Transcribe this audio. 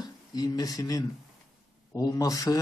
ivmesinin olması.